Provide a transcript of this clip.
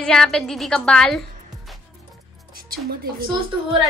यहाँ पे दीदी का बाल। अफसोस तो हो रहा।